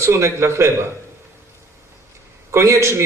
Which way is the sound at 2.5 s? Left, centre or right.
Right.